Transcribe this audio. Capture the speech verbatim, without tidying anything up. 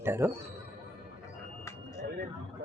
పెట్టారు.